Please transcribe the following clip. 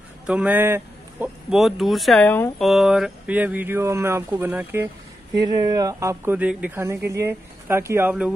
तो मैं बहुत दूर से आया हूँ और ये वीडियो मैं आपको बना के फिर आपको दिखाने के लिए, ताकि आप लोगों।